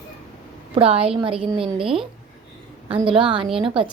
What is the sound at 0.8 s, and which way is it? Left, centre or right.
Speech, right.